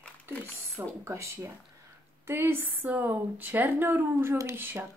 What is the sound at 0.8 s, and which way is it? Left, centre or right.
Speech, right.